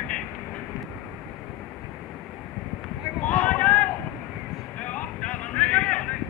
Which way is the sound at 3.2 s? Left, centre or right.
Centre.